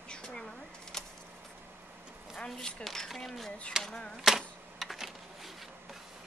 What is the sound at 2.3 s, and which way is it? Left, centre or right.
Speech, centre.